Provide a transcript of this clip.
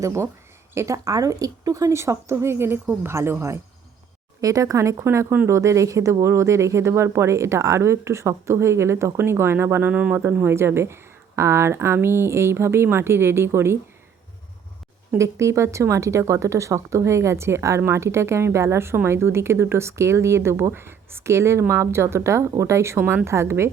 দেবো। এটা আরও একটুখানি শক্ত হয়ে গেলে খুব ভালো হয়। এটা খানিকক্ষণ এখন রোদে রেখে দেবো। রোদে রেখে দেওয়ার পরে এটা আরও একটু শক্ত হয়ে গেলে তখনই গয়না বানানোর মতন হয়ে যাবে। আর আমি এইভাবেই মাটি রেডি করি। দেখতেই পাচ্ছ মাটিটা কতটা শক্ত হয়ে গেছে। আর মাটিটাকে আমি বেলার সময় দুদিকে দুটো স্কেল দিয়ে দেবো। স্কেলের মাপ যতটা ওটাই সমান থাকবে।